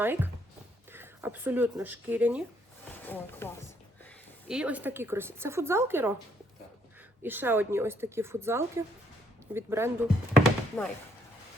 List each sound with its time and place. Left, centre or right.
0.0 s speech: centre
3.0 s speech: centre
4.4 s speech: centre
7.2 s speech: centre
10.8 s speech: centre